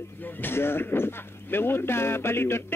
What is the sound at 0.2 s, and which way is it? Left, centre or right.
Speech, left.